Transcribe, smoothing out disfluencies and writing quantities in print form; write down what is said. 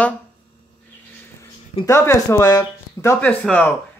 Então, pessoal,